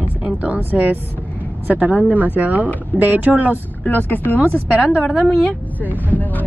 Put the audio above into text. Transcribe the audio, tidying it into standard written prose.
Entonces se tardan demasiado. De hecho, los que estuvimos esperando, ¿verdad, Muñe? Sí, son de.